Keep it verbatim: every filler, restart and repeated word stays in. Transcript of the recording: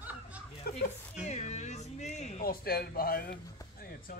Excuse me. All standing behind him. I need to tell.